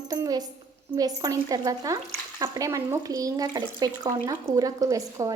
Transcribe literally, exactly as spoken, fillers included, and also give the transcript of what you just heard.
మొత్తం వేసు వేసుకున్న తర్వాత అప్పుడే మనము క్లీన్గా కడిగి పెట్టుకున్న కూరకు వేసుకోవాలి.